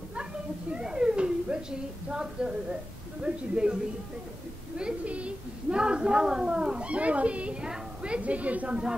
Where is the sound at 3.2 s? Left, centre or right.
Centre.